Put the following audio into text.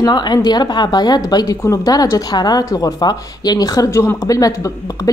هنا عندي 4 بياض بيض يكونوا بدرجة حرارة الغرفة، يعني خرجوهم قبل.